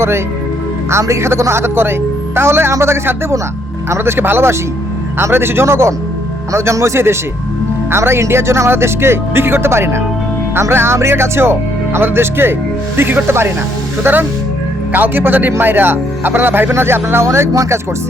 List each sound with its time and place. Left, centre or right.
0.9 s a man's voice: right